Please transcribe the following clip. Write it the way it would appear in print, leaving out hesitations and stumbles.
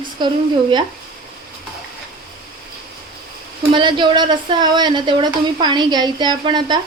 Mix करून घेऊया. तुम्हाला जेवढा रस्सा हवा आहे ना तेवढा तुम्ही पाणी घ्या. इथे आपण आता.